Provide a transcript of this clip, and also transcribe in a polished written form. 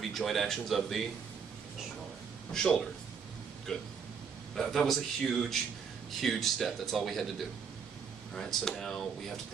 Be joint actions of the shoulder. Good. That was a huge, huge step. That's all we had to do. All right, so now we have to